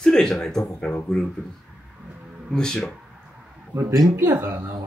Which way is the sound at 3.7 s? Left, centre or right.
Right.